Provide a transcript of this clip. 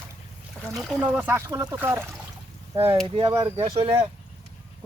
এটা নতুন আবার চাষ করলে তো তার, হ্যাঁ, এটি আবার গ্যাস হইলে।